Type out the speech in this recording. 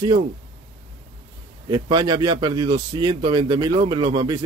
España había perdido 120.000 hombres, los mambises.